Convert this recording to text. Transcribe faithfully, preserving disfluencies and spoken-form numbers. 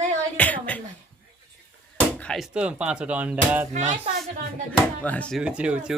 खाइस् त पाँचवटा अन्डा, मासु, च्याउ च्याउ।